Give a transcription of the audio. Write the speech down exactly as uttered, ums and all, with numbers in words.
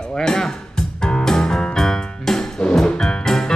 Ayan na.